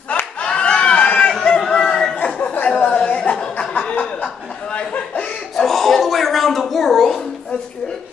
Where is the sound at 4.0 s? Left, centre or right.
Centre.